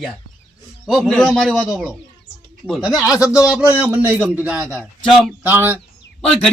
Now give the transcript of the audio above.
યાર. ઓ ભૂલા, મારી વાત સાંભળો. બોલો. તમે આ શબ્દ વાપરો ને મને નહીં ગમતું જાણે તારે. ચમ? તાણે. પણ.